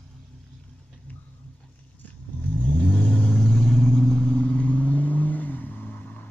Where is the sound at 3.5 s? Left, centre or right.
Centre.